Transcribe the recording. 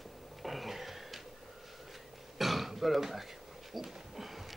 Got it back.